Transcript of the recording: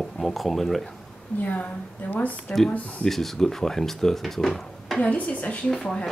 More common, right? Yeah, there was. This is good for hamsters also. Yeah, this is actually for